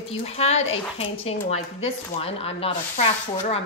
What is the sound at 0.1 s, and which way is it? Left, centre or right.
A woman's voice, centre.